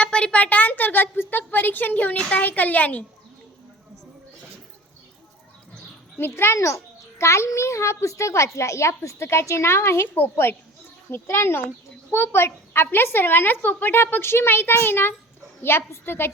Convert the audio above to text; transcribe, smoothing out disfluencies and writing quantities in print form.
परिपाठांतर्गत पुस्तक परीक्षण घेऊन येत आहे कल्याणी. मित्रांनो, काल मी हा पुस्तक वाचला. या पुस्तकाचे नाव आहे पोपट. मित्रांनो, पोपट, आपल्या सर्वांनाच पोपट हा पक्षी माहीत आहे ना? या पुस्तकाचे.